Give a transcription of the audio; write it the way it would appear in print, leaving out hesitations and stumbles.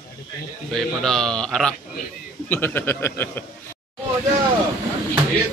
Daripada Arab.